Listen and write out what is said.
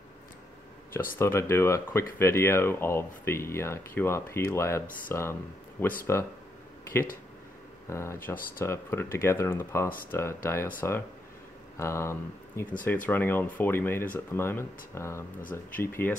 Just thought I'd do a quick video of the QRPLabs Whisper kit. Just put it together in the past day or so. You can see it's running on 40 meters at the moment. There's a GPS